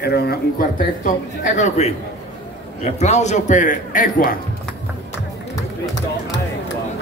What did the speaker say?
Era un quartetto, eccolo qui. L'applauso per Equa.